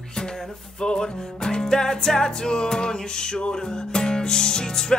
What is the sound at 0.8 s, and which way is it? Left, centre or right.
Music, left.